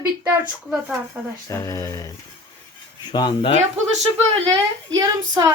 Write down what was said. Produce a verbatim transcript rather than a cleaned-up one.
Bitter çikolata arkadaşlar. Evet. Şu anda Yapılışı böyle yarım saat.